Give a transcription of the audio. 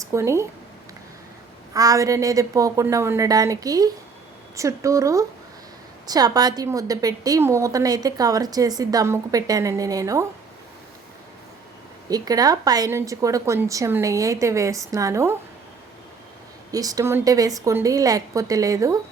వేసుకొని ఆవిరి అనేది పోకుండా ఉండడానికి చుట్టూరు చపాతీ ముద్ద పెట్టి మూతనైతే కవర్ చేసి దమ్ముకు పెట్టానండి నేను. ఇక్కడ పైనుంచి కూడా కొంచెం నెయ్యి అయితే వేస్తున్నాను. ఇష్టం ఉంటే వేసుకోండి, లేకపోతే లేదు.